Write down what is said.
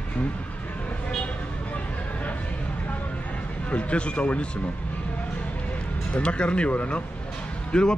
El queso está buenísimo. Es más carnívoro, ¿no? Yo le voy a